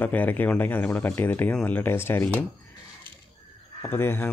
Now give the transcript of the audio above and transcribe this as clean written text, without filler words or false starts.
പേരയ്ക്ക ഉണ്ടെങ്കിൽ അതിനെ കൂടെ കട്ട് ചെയ്തിട്ട് കഴിഞ്ഞാൽ നല്ല ടേസ്റ്റായിരിക്കും. അപ്പോൾ.